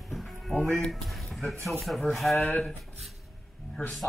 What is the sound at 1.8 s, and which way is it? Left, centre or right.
Speech, centre.